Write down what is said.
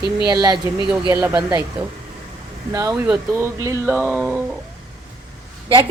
ಟಿಮ್ಮಿ ಎಲ್ಲ ಜಿಮ್ಮಿಗೆ ಹೋಗಿ ಎಲ್ಲ ಬಂದಾಯಿತು. ನಾವು ಇವತ್ತು ಹೋಗಲಿಲ್ಲ. ಯಾಕೆ?